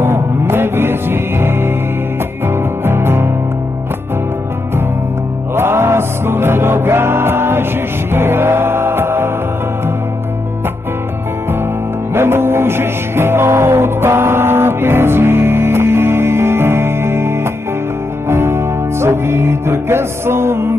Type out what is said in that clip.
Nevěří. Lásku nedokážeš vyhrát, nemůžeš chytnout pápěří, co vítr ke slunci.